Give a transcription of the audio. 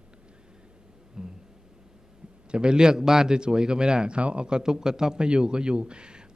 จะไปเลือกบ้านสวยๆก็ไม่ได้เขาเอากระตุบกระต๊อบไม่อยู่ก็อยู่